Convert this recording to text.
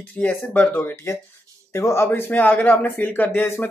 3 ऐसे भर दोगे, ठीक है। देखो अब इसमें अगर आपने फिल कर दिया, इसमें।